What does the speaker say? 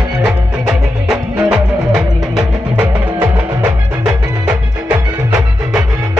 (no speech)